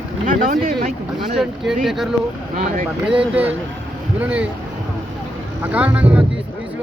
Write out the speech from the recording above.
Assistant care టేకర్లు ఏదైతే వీళ్ళని అకారణంగా తీసి.